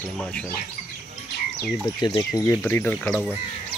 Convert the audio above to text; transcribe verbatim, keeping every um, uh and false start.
माशाल्लाह ये बच्चे देखें, ये ब्रीडर खड़ा हुआ है।